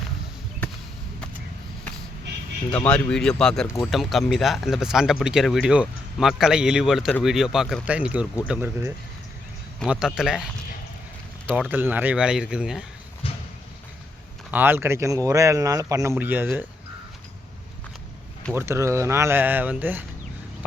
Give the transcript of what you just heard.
இந்த மாதிரி வீடியோ பார்க்குற கூட்டம் கம்மி தான். இந்த சண்டை பிடிக்கிற வீடியோ, மக்களை இழிவுபடுத்துகிற வீடியோ பார்க்குறது தான் இன்றைக்கி ஒரு கூட்டம் இருக்குது. மொத்தத்தில் தோட்டத்தில் நிறைய வேலை இருக்குதுங்க. ஆள் கிடைக்கணுங்க. ஒரே ஆள்னால பண்ண முடியாது. ஒருத்தர்னால வந்து.